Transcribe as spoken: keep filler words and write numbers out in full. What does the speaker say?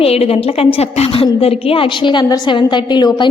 ఏడు గంటలకు అని చెప్పాము అందరికీ. యాక్చువల్గా అందరు సెవెన్ థర్టీ లోపల.